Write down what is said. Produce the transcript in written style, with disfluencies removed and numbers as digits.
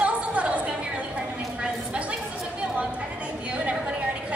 I also thought it was going to be really hard to make friends, especially because it took me a long time to debut and everybody already kind